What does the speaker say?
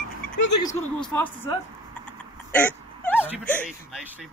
You don't think it's going to go as fast as that? Stupid live stream.